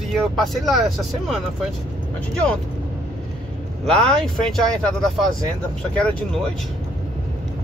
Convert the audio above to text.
Eu passei lá essa semana, foi antes de ontem. Lá em frente à entrada da fazenda, só que era de noite.